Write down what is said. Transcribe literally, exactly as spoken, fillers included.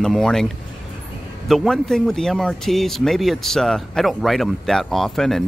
The morning. The one thing with the M R Ts, maybe it's, uh, I don't ride them that often, and